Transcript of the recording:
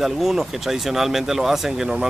Algunos que tradicionalmente lo hacen, que normalmente.